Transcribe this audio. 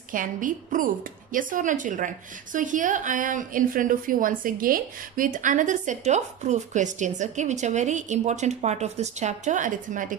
Can be proved. Yes or no, children? So here I am in front of you once again with another set of proof questions, okay, which are very important part of this chapter, arithmetic.